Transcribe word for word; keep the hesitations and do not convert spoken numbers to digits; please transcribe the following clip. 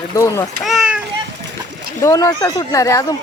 दोन वाजता, दोन वाजता सुटणार आहे अजून.